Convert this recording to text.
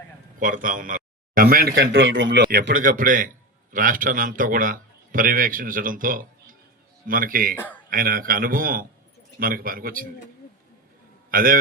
కోరుతా ఉన్నారు. Command control రూమ్లో ఎప్పటికప్పుడే రాష్ట్రాన్ని అంతా కూడా పర్యవేక్షించడంతో మనకి ఆయన యొక్క అనుభవం మనకి పనికొచ్చింది. అదే.